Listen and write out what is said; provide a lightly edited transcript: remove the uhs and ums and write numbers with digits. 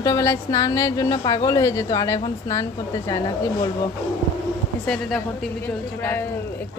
ছোটোবেলায় স্নানের জন্য পাগল হয়ে যেত, আর এখন স্নান করতে চায় না, কি বলবো। এই সাইডে দেখো টিভি চলছে, প্রায় একটু।